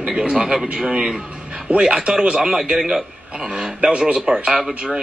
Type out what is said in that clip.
It goes, I have a dream. Wait, I thought it was I'm not getting up. I don't know. That was Rosa Parks. I have a dream.